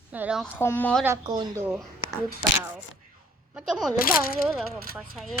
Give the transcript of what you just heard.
ไหนลองคอมมอดากูนดูหรือเปล่า มันจะหมุนหรือเปล่าไม่รู้เดี๋ยวผมขอใช้